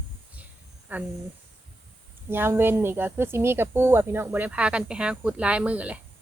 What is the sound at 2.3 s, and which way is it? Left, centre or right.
Speech, centre.